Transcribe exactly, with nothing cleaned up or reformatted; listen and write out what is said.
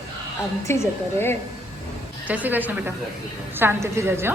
આમથી જતો રે. જય શ્રી કૃષ્ણ બેટા, શાંતિથી જજો.